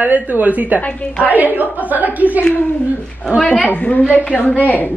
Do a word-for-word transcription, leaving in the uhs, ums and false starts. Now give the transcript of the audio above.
De tu bolsita. Aquí. Ay, iba a pasar aquí si hay un, ¿Cuál es? Un legión de,